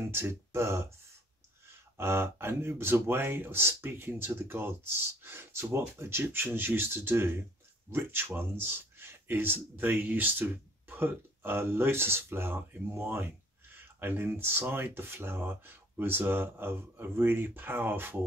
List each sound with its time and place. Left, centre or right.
0.1 s speech: right